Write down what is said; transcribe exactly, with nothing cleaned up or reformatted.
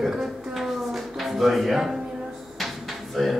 Decât doi n minus doi n.